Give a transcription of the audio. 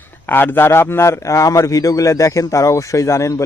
আর যারা আপনার আমার ভিডিওগুলো দেখেন তারা অবশ্যই জানেন।